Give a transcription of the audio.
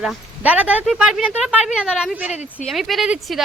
দাঁড়া দাঁড়া, তুই পারবি না, তোরা পারবি না, দাঁড়া আমি পেরে দিচ্ছি, আমি পেরে দিচ্ছি।